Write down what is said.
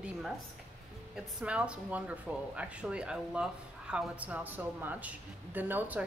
Musk. It smells wonderful. Actually, I love how it smells so much. The notes are